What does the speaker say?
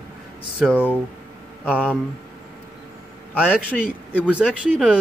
So it was actually in a